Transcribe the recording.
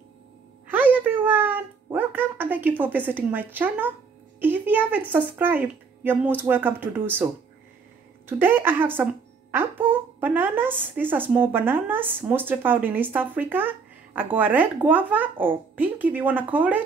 Hi everyone, welcome and thank you for visiting my channel. If you haven't subscribed, you're most welcome to do so. Today I have some apple bananas. These are small bananas, mostly found in East Africa. I got a red guava or pink if you want to call it.